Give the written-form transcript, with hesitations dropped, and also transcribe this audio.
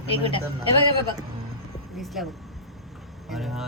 एक मिनिट, हे बघ, हे बघ, बघ. दिसला बघ. अरे हा.